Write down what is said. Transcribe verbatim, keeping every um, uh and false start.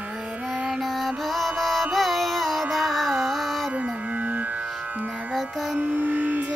हरण भवभयदारुणं नवकञ्ज।